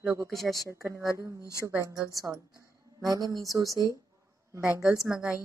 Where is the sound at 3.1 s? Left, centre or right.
Right.